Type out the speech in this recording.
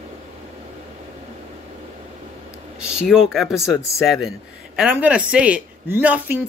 She-Hulk episode 7. And I'm gonna say it, nothing